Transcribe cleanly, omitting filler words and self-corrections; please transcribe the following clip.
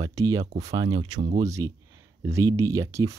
Kufuatia kufanya uchunguzi dhidi ya kifo.